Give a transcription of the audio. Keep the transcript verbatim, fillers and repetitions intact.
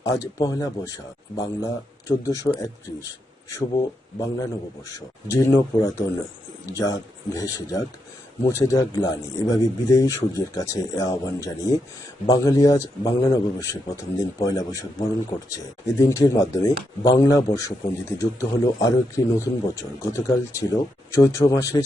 আজ পহেলা বৈশাখ, বাংলা চোদ্দশো একত্রিশ, শুভ বাংলা নববর্ষ। জীর্ণ পুরাতন যাক ভেসে যাক, মুছে যাক গ্লানি, এভাবে বিদায়ী সূর্যের কাছে এ আহ্বান জানিয়ে বাঙালি আজ বাংলা নববর্ষের প্রথম দিন পয়লা বৈশাখ বরণ করছে। এই দিনটির মাধ্যমে বাংলা বর্ষপঞ্জিতে যুক্ত হলো আরও একটি নতুন বছর। গতকাল ছিল চৈত্র মাসের।